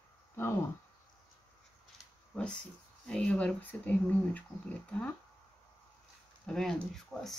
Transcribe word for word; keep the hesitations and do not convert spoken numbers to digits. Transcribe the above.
Então, ó, ficou assim. Aí, agora você termina de completar. Tá vendo? Ficou assim.